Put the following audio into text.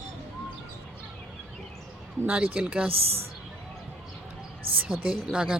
নারিকেল গাছ ছাদে লাগানো।